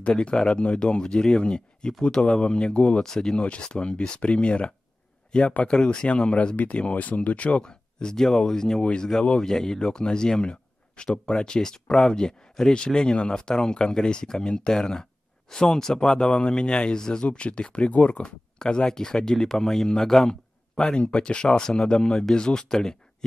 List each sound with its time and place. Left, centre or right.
0.0 s speech: left
7.6 s speech: centre
18.6 s speech: centre